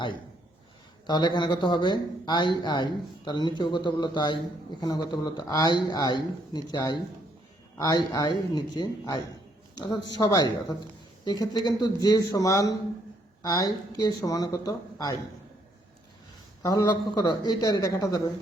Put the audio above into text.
I. তাহলে এখানে কত হবে? I I. তাহলে নিচেও কত বলতো? আই. এখানে কত বলতো? I I, নিচে I, I I, নিচে আই. অর্থাৎ সবাই, অর্থাৎ এক্ষেত্রে কিন্তু জে সমান I, K সমান কত? আই. তাহলে লক্ষ্য করো, এইটার এটা কাটা যাবে।